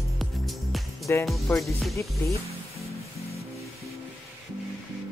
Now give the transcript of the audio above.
Then for the CD plate,